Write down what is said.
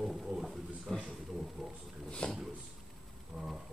All of the discussion, we don't blogs, okay, not videos.